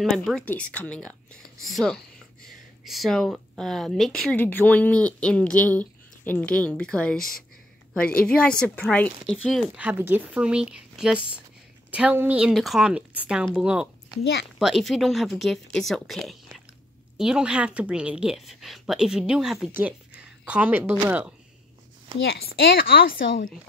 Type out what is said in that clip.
My birthday's coming up, so make sure to join me in game because if you have surprise, if you have a gift for me, just tell me in the comments down below. Yeah. But if you don't have a gift, it's okay. You don't have to bring a gift. But if you do have a gift, comment below. Yes, and also.